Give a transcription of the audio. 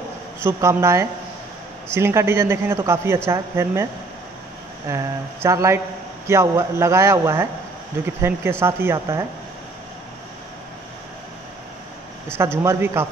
शुभकामनाएं। सीलिंग का डिजाइन देखेंगे तो काफ़ी अच्छा है। फैन में 4 लाइट किया हुआ लगाया हुआ है जो कि फैन के साथ ही आता है। इसका झूमर भी काफ़ी।